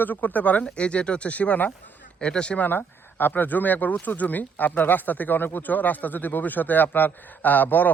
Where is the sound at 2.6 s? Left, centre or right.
Left.